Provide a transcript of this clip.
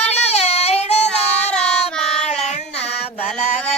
ಹಿಡಿದಾರ Malanna ಬಲಗ.